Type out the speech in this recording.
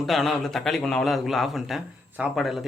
ஆனால் உள்ள தக்காளி கொண்டாவில் அதுக்குள்ளே ஆஃப் பண்ணிட்டேன். சாப்பாடு எல்லாத்தையும்.